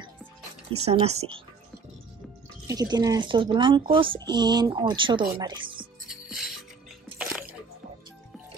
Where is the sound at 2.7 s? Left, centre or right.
Centre.